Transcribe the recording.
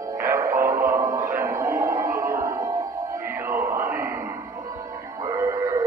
Heffalumps and woozles, feel honey, beware.